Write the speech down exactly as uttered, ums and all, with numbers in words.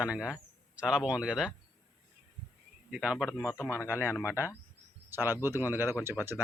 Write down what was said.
చాలా బాగుంది కదా. ఇది కనపడుతుంది మొత్తం మన కాలనీ అన్నమాట. చాలా అద్భుతంగా ఉంది కదా, కొంచెం పచ్చదనం.